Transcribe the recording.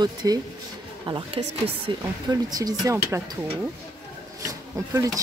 Beauté. Alors qu'est-ce que c'est? On peut l'utiliser en plateau. On peut l'utiliser.